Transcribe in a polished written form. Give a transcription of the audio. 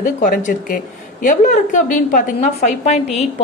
குறைஞ்சிருக்கு. எவ்வளோ இருக்குது அப்படின்னு பார்த்தீங்கன்னா 5.8.